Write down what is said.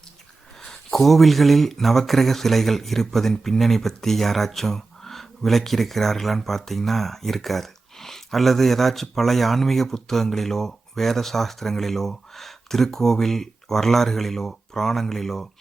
கோவில்களில் நவக்கிரக சிலைகள் இருப்பதின் பின்னணி பற்றி யாராச்சும் விளக்கியிருக்கிறார்களான்னு பார்த்தீங்கன்னா இருக்காது. அல்லது ஏதாச்சும் பழைய ஆன்மீக புத்தகங்களிலோ வேத சாஸ்திரங்களிலோ திருக்கோவில் வரலாறுகளிலோ புராணங்களிலோ.